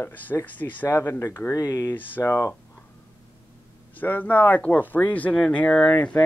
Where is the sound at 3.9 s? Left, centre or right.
Left.